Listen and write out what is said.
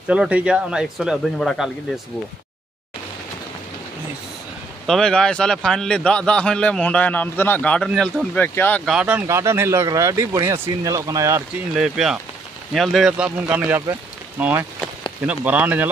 ᱪᱚᱞᱚ ᱴᱷᱤᱠ ᱜᱮᱭᱟ, ᱚᱱᱟ 100 ᱞᱮ ᱟᱹᱫᱟᱹᱧ ᱵᱟᱲᱟ ᱠᱟᱜ ᱞᱟᱹᱜᱤᱫ, let's go. ᱛᱚᱵᱮ ᱜᱟᱭᱥ, ᱟᱞᱮ ᱯᱷᱟᱭᱱᱟᱞᱤ ᱫᱟᱜ ᱫᱟᱜ ᱦᱚᱸ ᱞᱮ ᱢᱚᱦᱰᱟᱭᱮᱱᱟ᱾ ᱚᱱᱛᱮᱱᱟᱜ ᱜᱟᱨᱰᱮᱱ ᱧᱮᱞ ᱛᱟᱵᱚᱱ ᱯᱮ, ᱠᱭᱟ ᱜᱟᱨᱰᱮᱱ ᱜᱟᱨᱰᱮᱱ ᱦᱤ ᱞᱟᱜ ᱨᱟᱦᱟ ᱦᱟᱭ, ᱟᱹᱰᱤ ᱵᱟᱲᱤᱭᱟ ᱥᱤᱱ ᱧᱮᱞᱚᱜ ᱠᱟᱱᱟ ᱭᱟᱨ, ᱪᱮᱫ ᱤᱧ ᱞᱟᱹᱭ ᱟᱯᱮᱭᱟ᱾ ᱧᱮᱞ ᱫᱟᱲᱮᱭᱟᱛᱟᱵᱚᱱ ᱠᱟᱱ ᱜᱮᱭᱟ ᱯᱮ, ᱱᱚᱜᱼᱚᱭ ᱛᱤᱱᱟᱹᱜ ᱵᱨᱟᱱᱰ ᱧᱮᱞᱚᱜ᱾